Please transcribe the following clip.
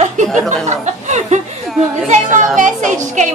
Ano kayo, ma'am? Sa imong message kay